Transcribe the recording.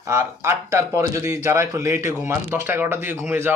আর 8টার পরে যদি যারা একটু লেটে ঘুমান, 10টা 11টার দিকে ঘুমিয়ে যাও।